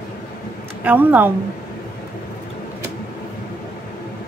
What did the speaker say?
É um não.